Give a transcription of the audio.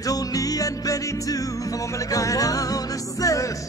Tony and Benny too. Right out and say.